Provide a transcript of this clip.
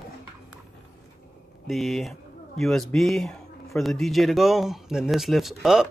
The USB for the DJ to go. Then this lifts up.